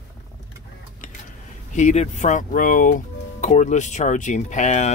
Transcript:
Heated front row, cordless charging pad.